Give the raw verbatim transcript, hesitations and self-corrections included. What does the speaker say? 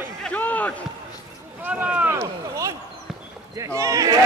George!